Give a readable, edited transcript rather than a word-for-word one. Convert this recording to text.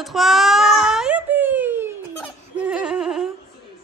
3, youpi.